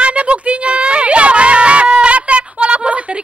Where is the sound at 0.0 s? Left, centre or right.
Right.